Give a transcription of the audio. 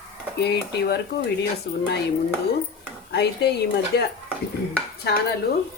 80 వరకు వీడియోస్ ఉన్నాయి ముందు. అయితే ఈ మధ్య ఛానలు.